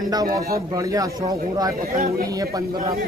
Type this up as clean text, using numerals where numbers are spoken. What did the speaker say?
ठंडा मौसम, बढ़िया शौक हो रहा है, पतंग उड़ी है 15।